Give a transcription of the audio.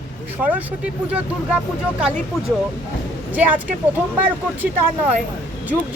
সরস্বতী পুজো, দুর্গা পুজো, কালী পুজো যে আজকে প্রথমবার করছি তা নয়, যুগ।